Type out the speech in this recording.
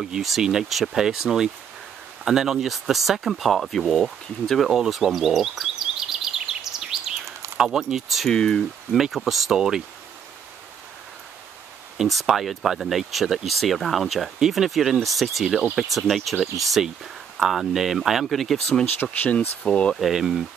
You see nature personally. And then on the second part of your walk, you can do it all as one walk. I want you to make up a story inspired by the nature that you see around you. Even if you're in the city, little bits of nature that you see. And I am going to give some instructions for